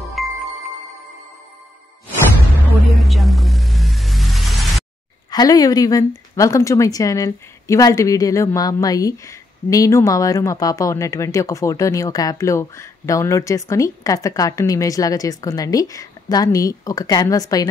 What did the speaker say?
Audio Jungle. Hello everyone, welcome to my channel. ఇవాళ వీడియోలో మా అమ్మాయి, నేను, మా వారు, మా పాప ఉన్నటువంటి ఒక ఫోటోని ఒక యాప్లో డౌన్లోడ్ చేసుకొని కాస్త కార్టూన్ ఇమేజ్ లాగా చేసుకుందండి. దాన్ని ఒక క్యాన్వాస్ పైన.